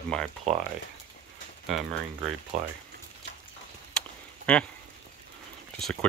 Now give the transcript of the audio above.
My ply, marine grade ply. Yeah, just a quick.